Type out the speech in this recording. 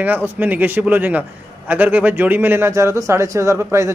उसमें निगोशिएबल हो जाएगा। अगर कोई भाई जोड़ी में लेना चाह रहा हो तो 6,500 रुपये प्राइस है।